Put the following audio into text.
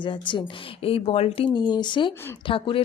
যাচ্ছেন। এই বলটি নিয়ে এসে ঠাকুরের।